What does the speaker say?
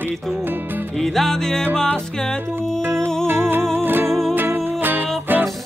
Y tú, y nadie más que tú. Ojos.